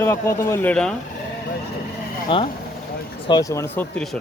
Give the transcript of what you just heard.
কত বললো এটা? হ্যাঁ, 600 মানে 3600।